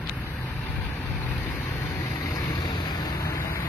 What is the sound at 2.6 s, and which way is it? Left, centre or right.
Vehicle, left.